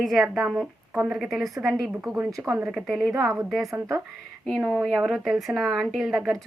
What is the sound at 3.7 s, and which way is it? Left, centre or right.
Speech, right.